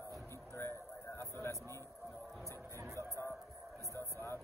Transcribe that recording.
Deep threat. Like I feel that's me, you know, take things up top and stuff. So I